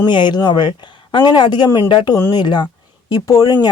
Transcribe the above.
ായിരുന്നു അവൾ. അങ്ങനെ അധികം മിണ്ടാട്ടമൊന്നുമില്ല. ഇപ്പോഴും.